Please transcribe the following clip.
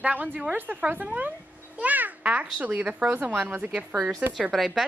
That one's yours, the Frozen one? Yeah. Actually, the Frozen one was a gift for your sister, but I bet